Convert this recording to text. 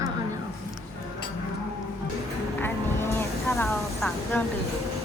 อันนี้ถ้าเราสั่งเครื่องดื่ม